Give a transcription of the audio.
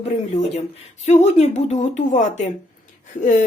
Добрим людям. Сьогодні буду готувати.